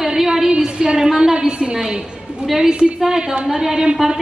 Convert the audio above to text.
Herriari bizkar emanda bizi nahi. Gure bizitza eta ondarearen parte.